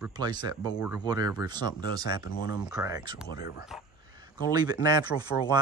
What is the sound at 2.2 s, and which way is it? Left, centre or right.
Speech, left.